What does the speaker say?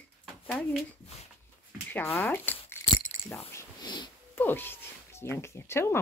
Tak jest. Siad. Dobrze. Puść. Pięknie. Czemu mam